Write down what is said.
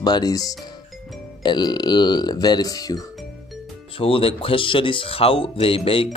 money is very few. So the question is how they make